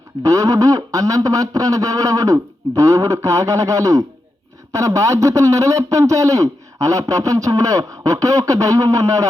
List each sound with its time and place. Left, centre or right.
0.2 s a man's voice: right